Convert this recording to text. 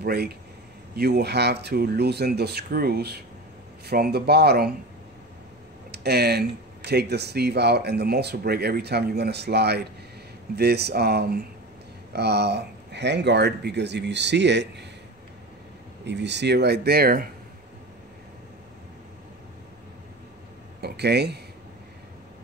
Brake, you will have to loosen the screws from the bottom and take the sleeve out and the muzzle brake every time you're going to slide this handguard, because if you see it right there, okay,